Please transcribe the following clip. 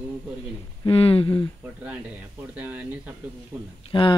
కొరిగినాయి. పొట్టరా అంటే పొడితే అన్నీ సప్పుడు కూకున్నా.